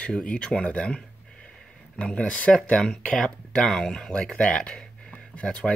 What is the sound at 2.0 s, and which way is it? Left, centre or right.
Speech, left.